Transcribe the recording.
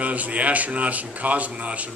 The astronauts and cosmonauts have